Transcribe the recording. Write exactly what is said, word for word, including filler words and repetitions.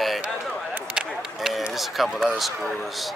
And just a couple other schools.